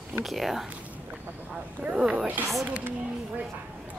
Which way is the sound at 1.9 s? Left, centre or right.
Centre.